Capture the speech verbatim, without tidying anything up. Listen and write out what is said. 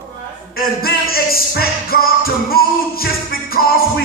And then expect God to move just because we